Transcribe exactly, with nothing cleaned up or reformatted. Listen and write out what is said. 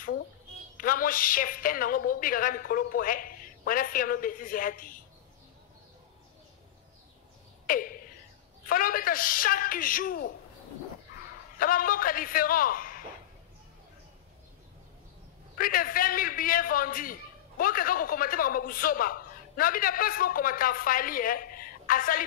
Fou nga mo chef te Nango bobikaka mikolo po e mwana fika no bêtise ya te. Eh, Fally obeta chaque jour na bamboka différent, plus de vingt mille billets vendus. Bokeka kokoma te makambo ya buzoba na bino place bokomata. Fally eh, asali.